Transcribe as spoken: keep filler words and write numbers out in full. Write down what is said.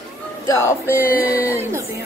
Dolphins.